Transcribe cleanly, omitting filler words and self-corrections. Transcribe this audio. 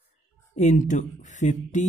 into 50.